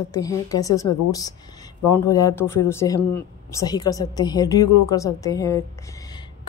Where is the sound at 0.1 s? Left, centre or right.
Centre.